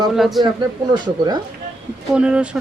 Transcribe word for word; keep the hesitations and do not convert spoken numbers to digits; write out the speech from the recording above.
আছে। আপনার পনেরোশো করে, হ্যাঁ? পনেরোশো।